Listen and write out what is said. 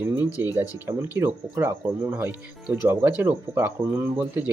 জেনে নিই যে এই গাছে কেমন কী রোগ পোকার আক্রমণ হয়। তো জবা গাছের রোগ পোকার আক্রমণ বলতে যে